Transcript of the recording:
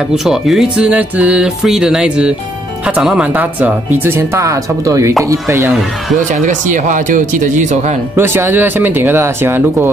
还不错。有一只那只 free 的那一只，它长得蛮大只啊，比之前大差不多有一个1倍样子。如果喜欢这个系列的话，就记得继续收看。如果喜欢就在下面点个赞，喜欢。如果